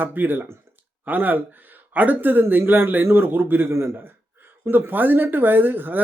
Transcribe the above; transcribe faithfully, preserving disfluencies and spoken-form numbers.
தப்பிடலாம். ஆனால் அடுத்தது இந்த இங்கிலாந்தில் இன்னொரு குரூப் இருக்குன்னா, இந்த பதினெட்டு வயது, அதாவது.